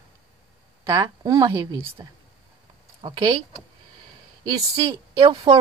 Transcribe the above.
tá? Uma revista, ok? E se eu for